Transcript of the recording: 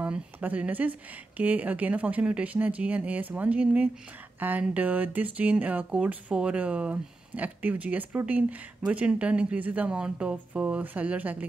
Pathogenesis के gain of function mutation है GNAS1 gene में, and this gene codes for active GS protein, which in turn increases the amount of cellular cyclic.